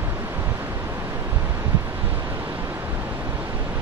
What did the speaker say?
(no speech)